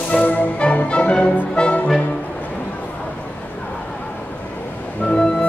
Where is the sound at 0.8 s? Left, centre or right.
Left.